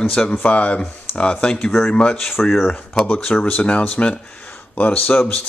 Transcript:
775. Thank you very much for your public service announcement. A lot of subs.